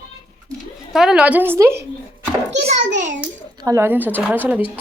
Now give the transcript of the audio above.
তাহলে লজেন্স দি। কি লজেন্স? আর লজেন্স হচ্ছে, ঘরে চলো দিচ্ছি।